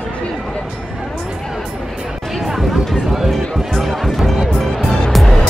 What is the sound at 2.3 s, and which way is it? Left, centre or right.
Chatter, centre.